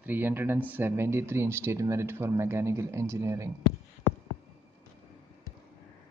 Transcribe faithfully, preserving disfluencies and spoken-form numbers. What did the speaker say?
Three hundred and seventy three in state merit for mechanical engineering.